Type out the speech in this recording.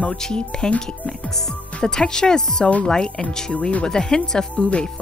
Mochi pancake mix. The texture is so light and chewy with a hint of ube.